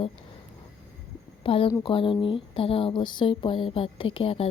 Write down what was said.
পালন করনি, তারা অবশ্যই পরের বার থেকে।